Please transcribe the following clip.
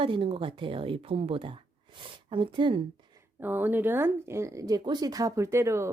되는 것 같아요. 이 봄보다. 아무튼 오늘은 이제 꽃이 다 볼 대로.